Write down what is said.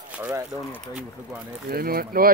All right, down here, so you to go on. You know, no.